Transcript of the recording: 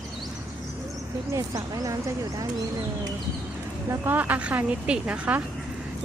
ฟิตเนสสระว่ายน้ำจะอยู่ด้านนี้เลย แล้วก็อาคารนิตินะคะ